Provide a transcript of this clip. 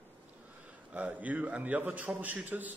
You and the other troubleshooters